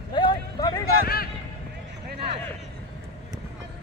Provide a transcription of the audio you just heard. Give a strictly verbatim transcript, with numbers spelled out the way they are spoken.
Đấy ơi, vào đi vào.